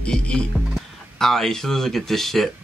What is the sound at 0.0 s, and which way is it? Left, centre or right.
Speech, centre.